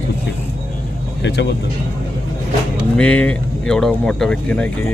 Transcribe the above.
त्याच्याबद्दल. मी एवढा मोठा व्यक्ती नाही की.